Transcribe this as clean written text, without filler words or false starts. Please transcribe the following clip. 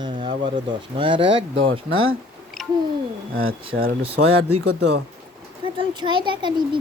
হ্যাঁ, আবারও 10। 9 আর 1 10 না? হুম। আচ্ছা, আর হলো 6 আর 2 কত? প্রথম 6 টাকা দিদি।